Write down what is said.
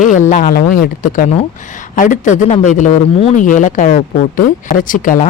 எல்லா அளவும் எடுத்துக்கணும். அடுத்தது நம்ம இதில் ஒரு 3 ஏலக்காவை போட்டு அரைச்சிக்கலாம்.